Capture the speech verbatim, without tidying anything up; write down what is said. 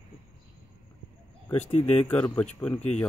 कश्ती देखकर बचपन की।